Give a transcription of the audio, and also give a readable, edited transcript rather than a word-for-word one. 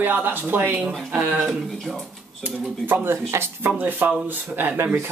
We are, that's playing from the phone's memory card.